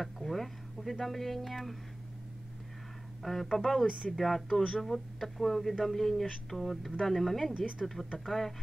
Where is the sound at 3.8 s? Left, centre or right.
Centre.